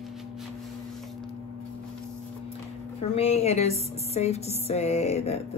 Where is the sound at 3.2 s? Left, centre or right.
Centre.